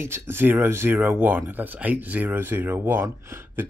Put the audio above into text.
8001, that's 8001, the